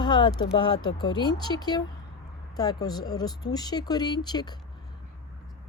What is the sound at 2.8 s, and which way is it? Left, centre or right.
Speech, centre.